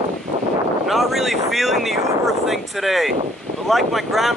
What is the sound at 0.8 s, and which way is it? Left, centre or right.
Speech, centre.